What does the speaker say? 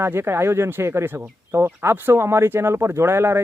જે કાંઈ આયોજન છે એ કરી શકો. તો આપ સૌ અમારી ચેનલ પર જોડાયેલા.